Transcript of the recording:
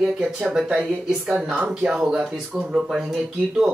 कि अच्छा बताइए इसका नाम क्या होगा, तो इसको हम लोग पढ़ेंगे कीटो।